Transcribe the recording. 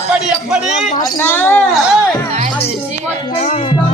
எப்படி எப்படி? அண்ணா.